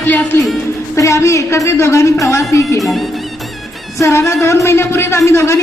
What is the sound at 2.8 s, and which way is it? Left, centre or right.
Speech, centre.